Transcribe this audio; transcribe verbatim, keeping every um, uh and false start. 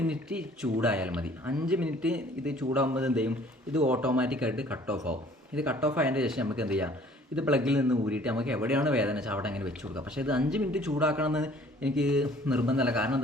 Minute ചൂടായാൽ മതി. അഞ്ച് minute ഇത് ചൂടാകുമ്പോൾ എന്ത് ചെയ്യും? ഇത് ഓട്ടോമാറ്റിക്കായിട്ട് കട്ട് ഓഫ് ആവും. ഇത് കട്ട് ഓഫ് ആയതിൻ്റെ ശേഷം നമുക്ക് എന്ത് ചെയ്യാം? ഇത് പ്ലഗിൽ നിന്ന് ഊരിയിട്ട് നമുക്ക് എവിടെയാണ് വേദന വെച്ചാൽ അവിടെ അങ്ങനെ വെച്ച് കൊടുക്കാം. പക്ഷേ ഇത് അഞ്ച് മിനിറ്റ് ചൂടാക്കണമെന്ന് എനിക്ക് നിർബന്ധമല്ല. കാരണം.